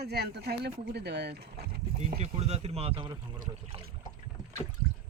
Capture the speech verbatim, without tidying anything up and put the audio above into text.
জ্যান্ত থাকলে পুকুরে দেওয়া যেত। তিনটে প্রজাতির মাছ আমরা সংগ্রহ করতে পারলাম।